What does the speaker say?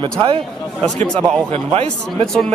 Metall. Das gibt es aber auch in Weiß mit so einem